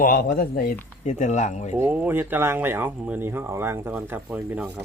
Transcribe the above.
บ่ เพราะท่านได้เฮ็ดแต่ล่างไว้ โอ้ เฮ็ดแต่ล่างไว้ เอา มื้อนี้เฮาเอาล่างซะก่อนครับพ่อแม่พี่น้องครับ